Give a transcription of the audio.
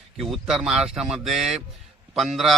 की उत्तर महाराष्ट्रामध्ये 15.